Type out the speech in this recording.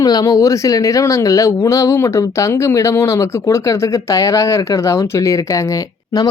இல்லாமல் ஒரு சில நிறுவனங்களில் உணவு மற்றும் தங்கும் இடமும் நமக்கு கொடுக்கறதுக்கு தயாராக இருக்கிறதாகவும் சொல்லியிருக்காங்க. நம்ம.